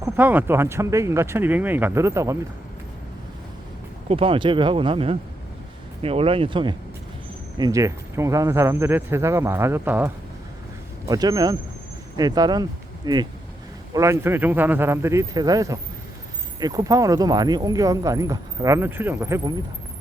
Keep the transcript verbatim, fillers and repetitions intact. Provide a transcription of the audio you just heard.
쿠팡은 또 한 천백인가 천이백 명인가 늘었다고 합니다. 쿠팡을 제외하고 나면 이 온라인 유통에 이제 종사하는 사람들의 퇴사가 많아졌다. 어쩌면 이 다른 이 온라인 유통에 종사하는 사람들이 퇴사해서 이 쿠팡으로도 많이 옮겨간 거 아닌가라는 추정도 해봅니다.